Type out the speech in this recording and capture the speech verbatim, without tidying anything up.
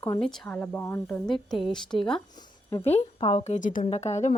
చాలా బాగుంటుంది టేస్టీగా. ఇవి పావు కేజీ దొండకాయలు.